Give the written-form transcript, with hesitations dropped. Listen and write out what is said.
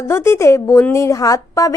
পদ্ধতিতে বন্দির হাত পা।